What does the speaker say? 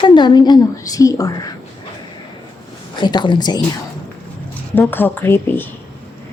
Ang daming ano, CR. Pakita ko lang sa inyo. Look how creepy.